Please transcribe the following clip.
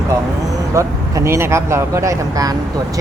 ของรถคันนี้นะครับ เราก็ได้ทำการตรวจเช็ค